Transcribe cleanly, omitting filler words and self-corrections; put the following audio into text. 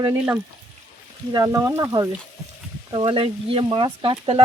করে নিলাম, কি রান্না বান্না হবে। তো বলে গিয়ে মাছ কাটতে।